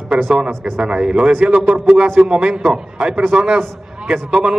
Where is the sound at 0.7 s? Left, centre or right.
Right.